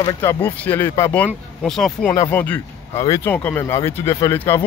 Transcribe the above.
Avec ta bouffe, si elle est pas bonne, on s'en fout, on a vendu. Arrêtons quand même, arrêtons de faire les travaux.